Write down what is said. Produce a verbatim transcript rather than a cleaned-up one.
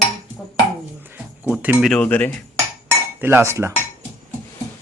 कोथिंबीर. कोथिंबीर वगैरे ते लास्टला.